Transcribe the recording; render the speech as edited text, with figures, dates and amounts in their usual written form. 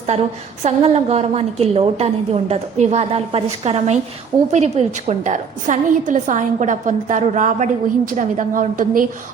సంఘంలో గౌరవానికి లోటు అనేది ఉండదు. వివాదాలు పరిష్కారమై ఊపిరి పీల్చుకుంటారు. సన్నిహితుల సాయం కూడా పొందుతారు. రాబడి ఊహించిన విధంగా ఉంటుంది.